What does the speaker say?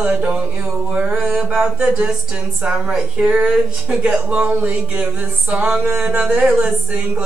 Don't you worry about the distance. I'm right here if you get lonely. Give this song another listen.